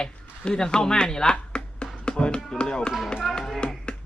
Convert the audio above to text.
คือจังเข้ามานี่ละ ซอยจนแล้วพุ่นล่ะ